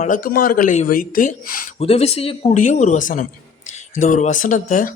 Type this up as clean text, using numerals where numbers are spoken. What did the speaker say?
மலக்குமார்களை வைத்து உதவி செய்யக்கூடிய ஒரு வசனம். இந்த ஒரு வசனத்தை.